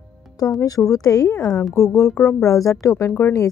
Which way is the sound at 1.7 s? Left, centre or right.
Left.